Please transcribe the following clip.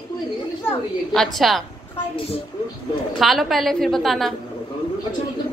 अच्छा खा लो पहले, फिर बताना।